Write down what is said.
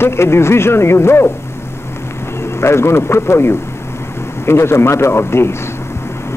Take a decision you know that is going to cripple you in just a matter of days.